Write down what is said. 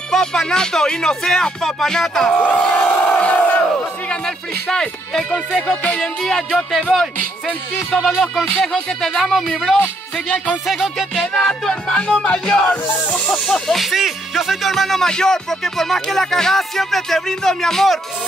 Papanato y no seas papanata. No sigan el freestyle, el consejo que hoy en día yo te doy. Sentí todos los consejos que te damos, mi bro. Seguí el consejo que te da tu hermano mayor. Sí, yo soy tu hermano mayor, porque por más que la cagás siempre te brindo mi amor.